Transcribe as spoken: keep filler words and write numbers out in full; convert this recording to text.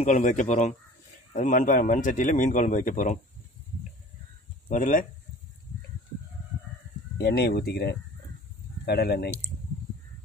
குழம்பு வைக்க போகிறோம். அது மண் மண் சட்டியில் மீன் குழம்பு வைக்க போகிறோம். முதல்ல எண்ணெயை ஊற்றிக்கிறேன், கடலை எண்ணெய்.